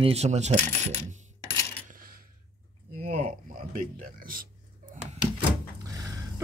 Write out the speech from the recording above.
Need some attention. Oh, my big Dennis.